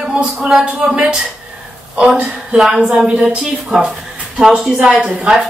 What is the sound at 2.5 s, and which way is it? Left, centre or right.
Speech, centre.